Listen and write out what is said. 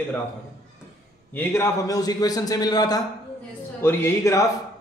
Graph आ गया। यही graph हमें उस इक्वेशन से मिल रहा था और यही ग्राफ।